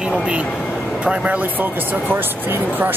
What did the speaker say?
Will be primarily focused, of course, feed and crush.